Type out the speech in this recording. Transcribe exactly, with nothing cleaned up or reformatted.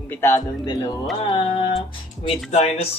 Imbitadong dalawa with dinosaur.